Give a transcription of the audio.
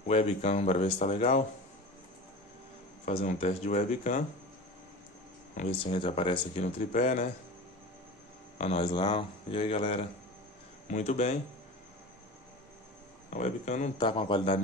Webcam para ver se tá legal. Fazer um teste de webcam. Vamos ver se a gente aparece aqui no tripé, né? Olha nós lá, ó. E aí, galera? Muito bem. A webcam não tá com uma qualidade.